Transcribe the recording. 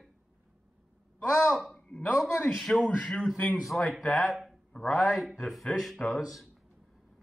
Well, nobody shows you things like that, right? The fish does.